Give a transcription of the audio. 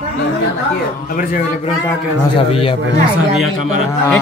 A ver si le preguntaba que no sabía, pues. No sabía, cámara.